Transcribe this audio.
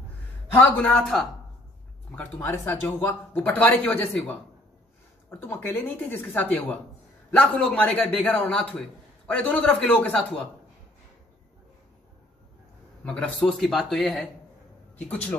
हाँ गुनाह था, मगर तुम्हारे साथ जो हुआ वो बंटवारे की वजह से हुआ, और तुम अकेले नहीं थे जिसके साथ ये हुआ। लाखों लोग मारे गए, बेघर और अनाथ हुए, और ये दोनों तरफ के लोगों के साथ हुआ। मगर अफसोस की बात तो यह है कि कुछ लोग।